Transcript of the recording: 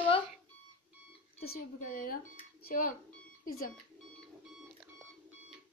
شباب، تصوير بك الليلة شباب الزم.